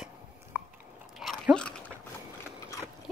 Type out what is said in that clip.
Here we go.